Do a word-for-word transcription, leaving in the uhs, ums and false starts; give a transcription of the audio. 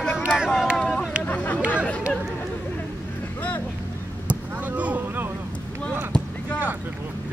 Satu, dua, tiga.